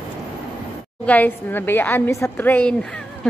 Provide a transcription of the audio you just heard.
Guys, nabayaan mi sa train.